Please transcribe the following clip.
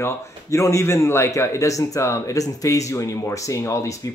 You don't even like, it doesn't faze you anymore seeing all these people.